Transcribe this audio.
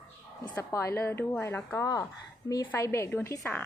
มีสปอยเลอร์ด้วย แล้วก็มีไฟเบรกดวงที่